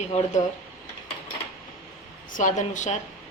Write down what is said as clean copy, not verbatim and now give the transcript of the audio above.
હળદર સ્વાદ અનુસાર.